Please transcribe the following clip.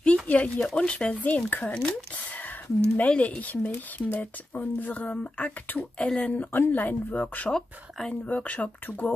Wie ihr hier unschwer sehen könnt, melde ich mich mit unserem aktuellen Online-Workshop, ein Workshop to go.